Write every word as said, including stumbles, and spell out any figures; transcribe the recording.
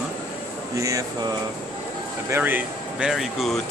We have uh, a very, very good.